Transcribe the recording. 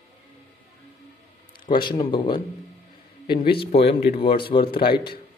Question number 1. In which poem did Wordsworth write?